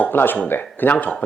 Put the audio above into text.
적분하시면 돼. 그냥 적분.